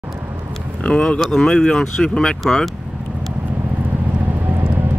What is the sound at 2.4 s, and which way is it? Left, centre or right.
Speech, centre.